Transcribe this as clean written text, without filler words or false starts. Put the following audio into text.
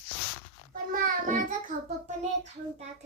पण माझा खाऊ पप्पाने खाऊन टाकला.